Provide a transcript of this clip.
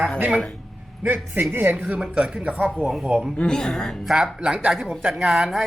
นี่มัน นี่สิ่งที่เห็นคือมันเกิดขึ้นกับครอบครัวของผม เนี่ยฮะ ครับ หลังจากที่ผมจัดงานให้